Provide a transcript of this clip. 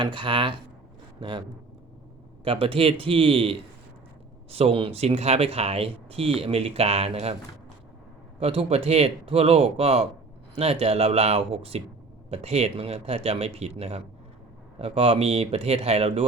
ารค้า นะครับ กับประเทศที่ ส่งสินค้าไปขายที่อเมริกานะครับ ก็ทุกประเทศทั่วโลกก็น่าจะราวๆ60 ประเทศมั้งครับถ้าจะไม่ผิดนะครับ แล้วก็มีประเทศไทยเราด้วย